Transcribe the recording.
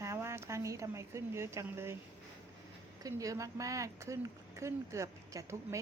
ว่าครั้งนี้ทำไมขึ้นเยอะจังเลย ขึ้นเยอะมากๆ ขึ้นเกือบจะทุกเม็ด